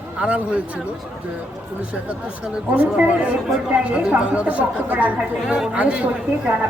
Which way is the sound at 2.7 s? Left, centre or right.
Right.